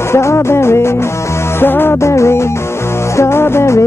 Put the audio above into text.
Strawberry, strawberry, strawberry.